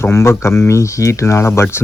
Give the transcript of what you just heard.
ரொம்ப கம்மி. ஹீட்டுனால பட்ஸ்.